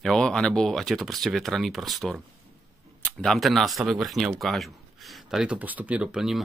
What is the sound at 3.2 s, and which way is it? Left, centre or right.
Speech, centre.